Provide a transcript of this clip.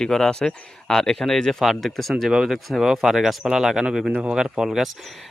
করা আছে। আর এখানে এই যে ফার দেখতেছেন, যেভাবে দেখতেছেন এভাবে ফারে গাছপালা লাগানো, বিভিন্ন প্রকার ফল গাছ।